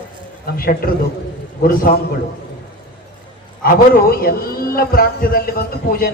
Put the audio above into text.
ನಮ್ಮ ಶೆಟ್ರದು ಗುರುಸ್ವಾಮಿಗಳು. ಅವರು ಎಲ್ಲ ಪ್ರಾಂತ್ಯದಲ್ಲಿ ಬಂದು ಪೂಜೆ.